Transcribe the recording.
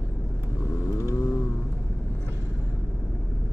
(no speech)